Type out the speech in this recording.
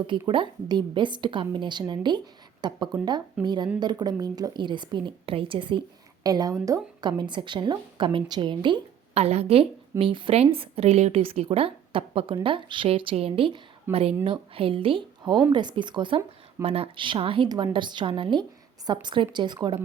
కూడా the best combination అండి. తప్పకుండా మీరందరూ కూడా మీ ఇంట్లో ఈ రెసిపీని ట్రై చేసి ఎలా ఉందో కమెంట్ సెక్షన్లో కమెంట్ చేయండి. అలాగే మీ ఫ్రెండ్స్, రిలేటివ్స్కి కూడా తప్పకుండా షేర్ చేయండి. మరెన్నో healthy home recipes కోసం మన షాహిద్ వండర్స్ ఛానల్ని సబ్స్క్రైబ్ చేసుకోవడం.